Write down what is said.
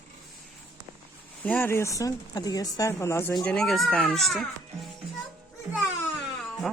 Ne arıyorsun? Hadi göster bana. Az önce ne göstermiştin? Çok güzel.